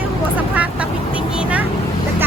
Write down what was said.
หัวสะพานตะปิงติงีนะ